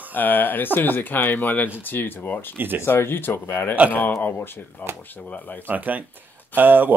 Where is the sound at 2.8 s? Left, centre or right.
Left.